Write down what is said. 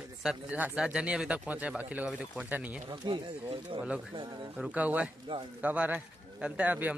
7 जन ही अभी तक पहुंचे हैं, बाकी लोग अभी तक पहुंचा नहीं है, वो लोग रुका हुआ है, कब आ रहा है, चलते हैं अभी हम।